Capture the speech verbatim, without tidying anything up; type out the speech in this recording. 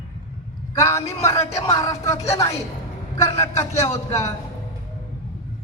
का आम्ही मराठे महाराष्ट्रातले नाही, कर्नाटकातले आहोत का?